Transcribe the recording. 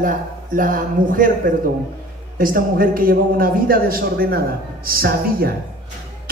La mujer, perdón, esta mujer que llevaba una vida desordenada, sabía.